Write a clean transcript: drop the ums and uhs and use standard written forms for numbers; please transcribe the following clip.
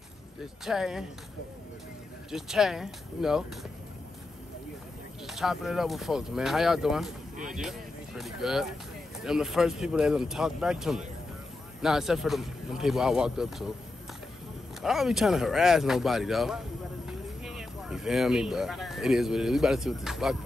Just chatting. Just chatting, you know. Just chopping it up with folks, man. How y'all doing? Good, yeah. Pretty good. Them the first people that them talk back to me. Nah, except for them people I walked up to. But I don't be trying to harass nobody, though. You feel me? But it is what it is. We about to see what this block